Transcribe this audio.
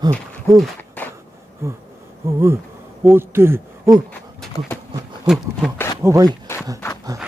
ओ तेरी, ओ भाई।